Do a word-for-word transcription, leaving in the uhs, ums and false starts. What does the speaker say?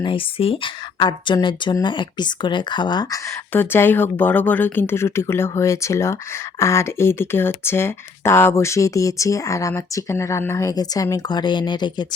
বানাইছি আটজনের জন্য এক পিস করে খাওয়া। তো যাই হোক, বড় বড় কিন্তু রুটিগুলো হয়েছিল। আর এইদিকে হচ্ছে তাওয়া বসিয়ে দিয়েছি, আর আমার চিকেন রান্না হয়ে গেছে, আমি ঘরে এনে রেখেছি।